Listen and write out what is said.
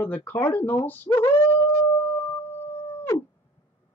The Cardinals. Woohoo!